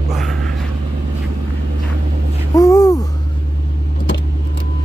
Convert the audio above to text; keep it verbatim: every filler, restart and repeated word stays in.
Woo!